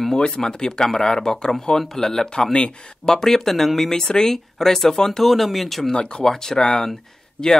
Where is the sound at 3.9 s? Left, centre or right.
Left.